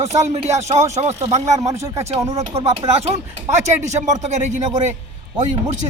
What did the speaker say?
Social media সহ সমস্ত বাংলার মানুষের কাছে অনুরোধ করবো, আপনারা আসুন 5ই ডিসেম্বর থেকে রেজিনগরে ওই মুর্শিদ।